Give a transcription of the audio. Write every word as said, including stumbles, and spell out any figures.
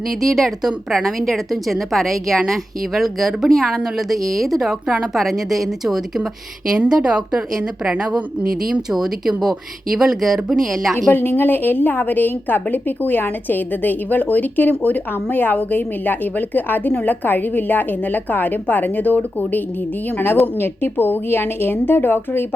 നിധിയുടെ അടുത്തും പ്രണവിൻ്റെ അടുത്തും ചെന്ന് പറയുകയാണ്, ഇവൾ ഗർഭിണിയാണെന്നുള്ളത് ഏത് ഡോക്ടറാണ് പറഞ്ഞത് എന്ന് ചോദിക്കുമ്പോൾ എന്താ ഡോക്ടർ എന്ന് പ്രണവും നിധിയും ചോദിക്കുമ്പോൾ ഇവൾ ഗർഭിണിയല്ല, ഇവൾ നിങ്ങളെ എല്ലാവരെയും കബളിപ്പിക്കുകയാണ് ചെയ്തത്. ഇവൾ ഒരിക്കലും ഒരു അമ്മയാവുകയുമില്ല, ഇവൾക്ക് അതിനുള്ള കഴിവില്ല എന്നുള്ള കാര്യം പറഞ്ഞതോടുകൂടി നിധിയും പ്രണവും ഞെട്ടിപ്പോവുകയാണ്. എന്താ ഡോക്ടർ ഈ